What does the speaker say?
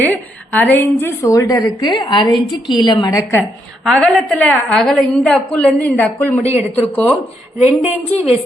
அரை இன்ச்சு ஷோல்டருக்கு, அரை இன்ச்சு கீழே மடக்க. அகலத்தில் அகல இந்த அக்குள்லேருந்து இந்த அக்குள் முடி எடுத்திருக்கோம். 2 இன்ச்சு.